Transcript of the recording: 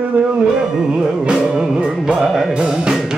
They'll never, ever look back.